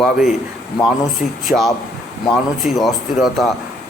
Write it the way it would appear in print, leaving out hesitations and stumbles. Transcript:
মানসিক চাপ, মানসিক অস্থিরতা।